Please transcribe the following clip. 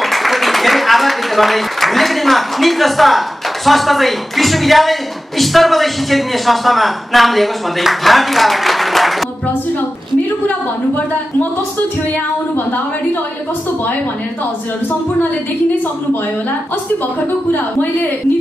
धेरै आभार व्यक्त गर्दै भोलिको दिनमा निट जस्ता संस्था चाहिँ विश्वविद्यालय स्तरमा चाहिँ शिक्षा दिने संस्थामा नाम लिएकोस् भन्दै हार्दिक आभार। प्रचुर मेरो कुरा भन्नुपर्दा म कस्तो थियो यहाँ आउनुभन्दा अगाडि र अहिले कस्तो भयो भनेर त हजुरहरू सम्पूर्णले देखि नै सक्नुभयो होला। अस्ति भर्खरको कुरा हो, मैले।